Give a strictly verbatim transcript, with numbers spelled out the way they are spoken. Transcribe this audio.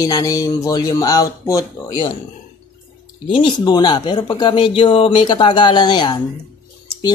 Na yung volume output. O, yun. Linis muna. Pero pagka medyo may katagalan na yan,